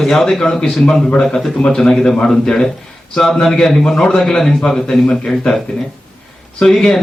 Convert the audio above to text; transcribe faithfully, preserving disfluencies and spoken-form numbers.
ಯಾವುದೇ ಕಾರಣಕ್ಕೂ ಈ ಸಿನಿಮಾ ಬಿಡಬೇಡ, ಕತೆ ತುಂಬಾ ಚೆನ್ನಾಗಿದೆ, ಮಾಡು ಅಂತೇಳಿ. ಸೊ ಅದು ನನಗೆ ನಿಮ್ಮನ್ನ ನೋಡಿದಾಗೆಲ್ಲ ನೆನಪಾಗುತ್ತೆ, ನಿಮ್ಮನ್ನ ಕೇಳ್ತಾ ಇರ್ತೀನಿ. ಸೊ ಹೀಗೆ.